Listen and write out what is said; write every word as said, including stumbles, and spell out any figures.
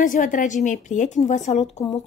Bună ziua, dragii mei prieteni, vă salut cu mult.